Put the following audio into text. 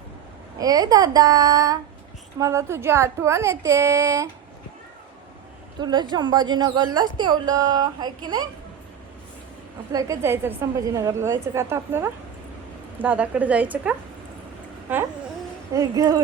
ए दादा, मला तुझी आठवण येते. तुला संभाजीनगरलाच ठेवलं आहे की नाही? आपल्या इकडे जायचं, संभाजीनगरला जायचं का आता आपल्याला? दादाकडे जायचं का? हा?